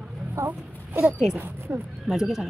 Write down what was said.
खाओ इधर। फेस दिखाओ। मर जाओगे।